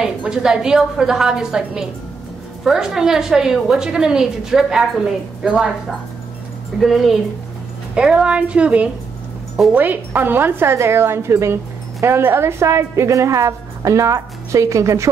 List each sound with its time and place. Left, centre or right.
0.0 s a woman's voice: centre
6.8 s a woman's voice: centre
7.9 s a woman's voice: centre; by 15.0 s right